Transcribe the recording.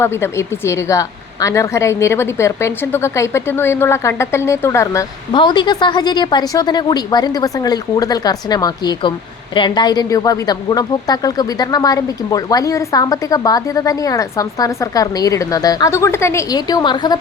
വീതം എത്തിച്ചേരുക. അനർഹരായി നിരവധി പേർ പെൻഷൻ തുക കൈപ്പറ്റുന്നു എന്നുള്ള കണ്ടെത്തലിനെ തുടർന്ന് ഭൗതിക സാഹചര്യ പരിശോധന കൂടി വരും ദിവസങ്ങളിൽ കൂടുതൽ കർശനമാക്കിയേക്കും. 2000 രൂപ വീതം ഗുണഭോക്താക്കൾക്ക് വിതരണം ആരംഭിക്കുമ്പോൾ വലിയൊരു സാമ്പത്തിക ബാധ്യത തന്നെയാണ് സംസ്ഥാന സർക്കാർ നേരിടുന്നത്. അതുകൊണ്ട് തന്നെ ഏറ്റവും അർഹത.